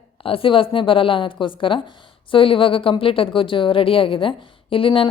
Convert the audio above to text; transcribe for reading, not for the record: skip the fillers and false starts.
ಹಸಿ ವಾಸನೆ ಬರಲ್ಲ ಅನ್ನೋದಕ್ಕೋಸ್ಕರ. ಸೊ ಇಲ್ಲಿ ಇವಾಗ ಕಂಪ್ಲೀಟ್ ಅದು ಗೊಜ್ಜು ರೆಡಿಯಾಗಿದೆ. ಇಲ್ಲಿ ನಾನು.